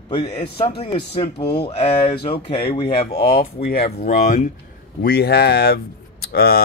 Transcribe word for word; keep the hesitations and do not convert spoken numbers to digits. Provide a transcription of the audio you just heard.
But it's something as simple as, okay, we have off, we have run, we have uh,